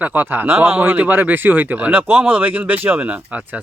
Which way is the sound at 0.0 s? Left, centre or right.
Right.